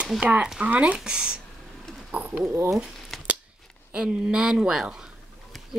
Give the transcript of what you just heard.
I got Onyx, cool, and Manuel.